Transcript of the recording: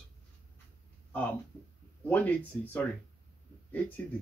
180, sorry, 80.